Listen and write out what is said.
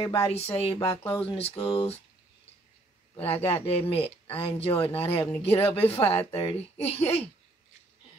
Everybody saved by closing the schools. But I got to admit, I enjoyed not having to get up at 5:30.